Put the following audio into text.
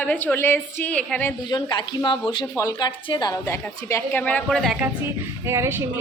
চলে এসেছি, এখানে দুজন কাকিমা বসে ফল কাটছে। দাঁড়াও দেখাচ্ছি, ব্যাক ক্যামেরা করে দেখাচ্ছি। এখানে শিমলি।